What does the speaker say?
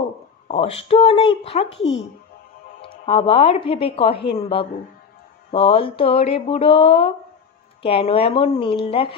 অষ্ট আনাই ফাঁকি। আবার ভেবে কহেন বাবু, বল তো রে বুড়ো, কেন এমন নীল দেখা?